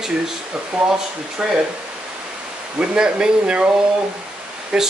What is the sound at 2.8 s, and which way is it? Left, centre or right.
Speech, centre.